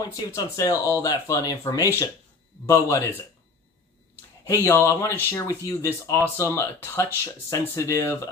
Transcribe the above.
See if it's on sale, all that fun information. But what is it? Hey y'all, I want to share with you this awesome touch-sensitive